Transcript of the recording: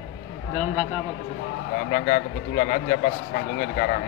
Dalam rangka apa? Dalam rangka kebetulan aja pas panggungnya di Karang.